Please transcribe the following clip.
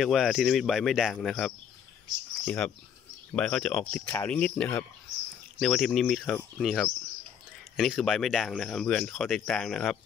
รียกว่าเทพนิมิตใบไม่ด่างนะครับ นี่ครับ ใบเขาจะออกติดขาวนิดๆนะครับ เรียกว่าเทพนิมิตครับนี่ครับ อันนี้คือใบไม่ด่างนะครับ เพื่อนข้อแตกต่างนะครับ